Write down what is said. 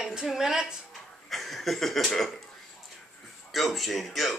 In 2 minutes. Go, Shanny, go.